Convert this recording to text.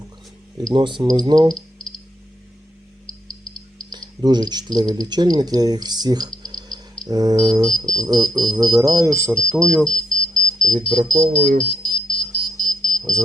Підносимо знов. Дуже чутливий лічильник, я їх всіх вибираю, сортую, відбраковую.